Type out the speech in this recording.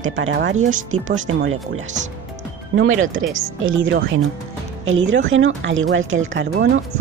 Para varios tipos de moléculas. Número 3. El hidrógeno. El hidrógeno, al igual que el carbono,